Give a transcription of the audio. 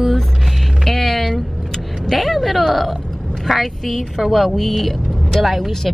And they a little pricey for what we feel like we should.